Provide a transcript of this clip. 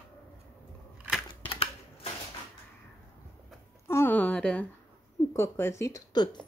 Ora, um cocôzito todo.